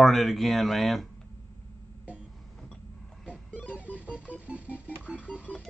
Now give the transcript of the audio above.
It again, man.